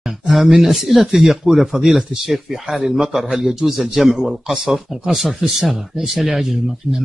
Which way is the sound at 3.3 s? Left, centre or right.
Right.